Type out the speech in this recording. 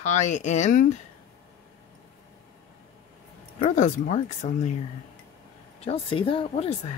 High end. What are those marks on there? Do y'all see that? What is that?